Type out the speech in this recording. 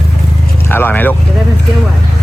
อร่อยไหมลูก จะได้เป็นเปรี้ยวหวาน